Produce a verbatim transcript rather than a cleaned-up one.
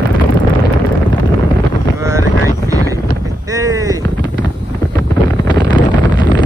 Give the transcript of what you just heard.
What a great feeling. Hey.